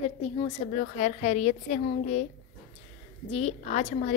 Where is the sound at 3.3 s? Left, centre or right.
Left.